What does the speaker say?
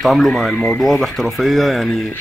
تعاملوا مع الموضوع باحترافية يعني.